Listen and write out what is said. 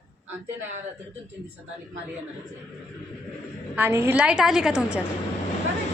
आणि ते नाही आला तरी 2-3 दिवसात आणि मला येणारच आहे. आणि ही लाईट आली का तुमच्यात?